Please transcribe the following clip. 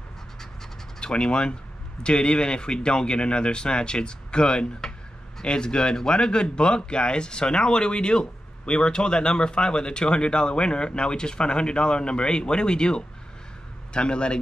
21. Dude, even if we don't get another snatch, it's good. It's good. What a good book, guys. So now what do we do? We were told that number 5 was a $200 winner. Now we just found $100 on number 8. What do we do? Time to let it